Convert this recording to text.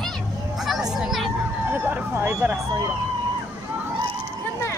خلص اللعبة. أنا بعرف هاي فرح صغيرة. كم.